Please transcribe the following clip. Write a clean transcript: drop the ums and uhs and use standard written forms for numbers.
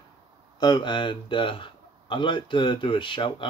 Oh, and I'd like to do a shout out.